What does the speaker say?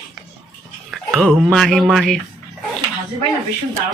ও মাহি মাহি। ভাজে পাই না ভীষণ।